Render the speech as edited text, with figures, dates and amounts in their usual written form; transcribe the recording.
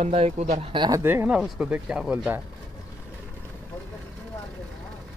बंदा एक उधर आया, देखना उसको, देख क्या बोलता है।